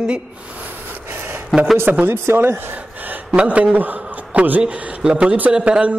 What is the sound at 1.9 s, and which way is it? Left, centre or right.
Speech, right.